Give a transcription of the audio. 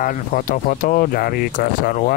Foto-foto dari keseruan.